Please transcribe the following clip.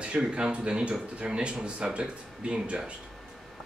Here we come to the need of determination of the subject being judged.